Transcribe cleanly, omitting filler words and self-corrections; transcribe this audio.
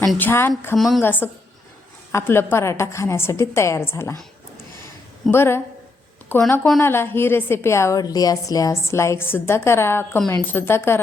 आणि छान खमंग असं आपलं पराठा खाण्यासाठी तयार झाला. बरं, कोणाकोणाला ही रेसिपी आवडली असल्यास लाईकसुद्धा करा, कमेंटसुद्धा करा.